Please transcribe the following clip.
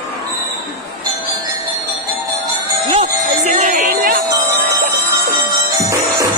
Look! Cinderella!